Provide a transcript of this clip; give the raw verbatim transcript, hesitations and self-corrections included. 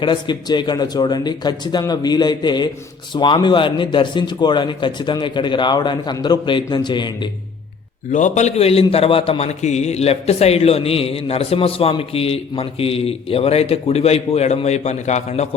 ఎక్కడ స్కిప్ చేయకుండా చూడండి. ఖచ్చితంగా వీలైతే స్వామివారిని దర్శించుకోవడానికి ఖచ్చితంగా ఇక్కడికి రావడానికి అందరూ ప్రయత్నం చేయండి. లోపలికి వెళ్ళిన తర్వాత మనకి లెఫ్ట్ సైడ్లోని నరసింహస్వామికి మనకి ఎవరైతే కుడివైపు ఎడమవైపు అని కాకుండా.